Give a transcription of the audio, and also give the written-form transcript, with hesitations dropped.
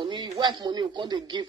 Wife money you come dey give.